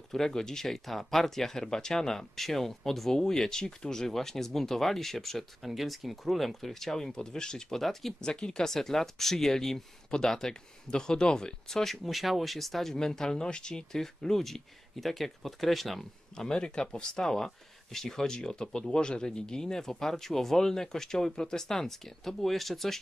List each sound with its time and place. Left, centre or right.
0.1 s speech: centre
5.6 s speech: centre
7.8 s speech: centre
8.2 s speech: centre
11.8 s speech: centre
12.9 s speech: centre
16.3 s speech: left; by 22.9 s centre